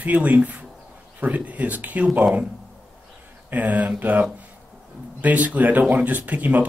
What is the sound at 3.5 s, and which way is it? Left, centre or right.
Speech, right.